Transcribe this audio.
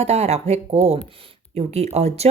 하다라고 했고 여기.